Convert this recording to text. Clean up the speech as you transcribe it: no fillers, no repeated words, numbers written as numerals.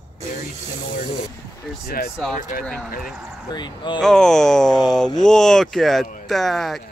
Very similar. There's some soft ground. Oh, look at that.